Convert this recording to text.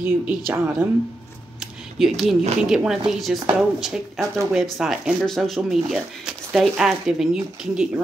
Each item. Again, you can get one of these. Just go check out their website and their social media. Stay active and you can get your